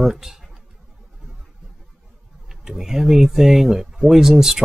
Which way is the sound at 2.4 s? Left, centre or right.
Centre.